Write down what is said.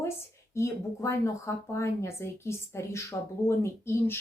І буквально хапання за якісь старі шаблони інших.